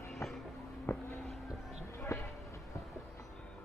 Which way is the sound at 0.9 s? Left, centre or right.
Left.